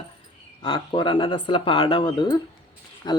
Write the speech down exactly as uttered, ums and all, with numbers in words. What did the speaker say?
ఆకుకూర అన్నది అసలు పాడవదు.